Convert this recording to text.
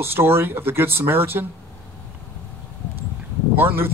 Story of the Good Samaritan. Martin Luther